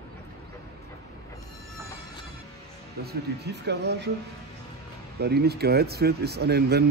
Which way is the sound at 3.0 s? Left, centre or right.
Right.